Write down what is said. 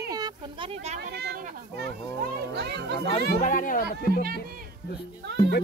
Phone गरी। ओहो, अरू फुपा जाने।